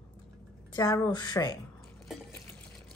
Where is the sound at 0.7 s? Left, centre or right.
Centre.